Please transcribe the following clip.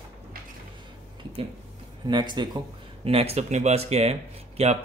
ठीक है, नेक्स्ट देखो, नेक्स्ट अपने पास क्या है कि आपको।